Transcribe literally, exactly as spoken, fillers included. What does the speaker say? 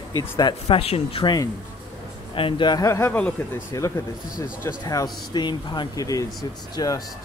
It's that fashion trend. And uh, ha- have a look at this here. Look at this. This is just how steampunk it is. It's just.